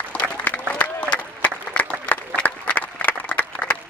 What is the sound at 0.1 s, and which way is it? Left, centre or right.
Applause, centre.